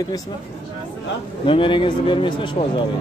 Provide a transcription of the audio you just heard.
Ketmaysizmi? Nomeringizni bermaysizmi ishqibozlarga?